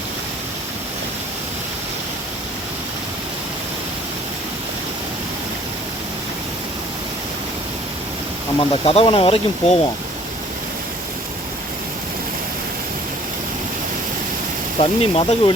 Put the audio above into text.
நம்ம அந்த கதவணை வரைக்கும் போவோம். தண்ணி மதகு.